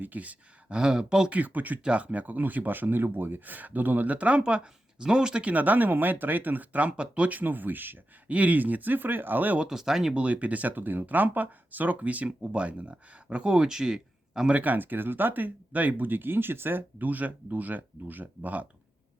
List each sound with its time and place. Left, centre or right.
0.0 s speech: right
0.7 s speech: centre
1.3 s speech: right
1.8 s speech: right
5.5 s speech: right
6.9 s speech: right
7.3 s speech: right
8.3 s speech: right
9.6 s speech: centre
10.2 s speech: right
12.4 s speech: right
13.3 s speech: right
14.5 s speech: right
17.1 s speech: right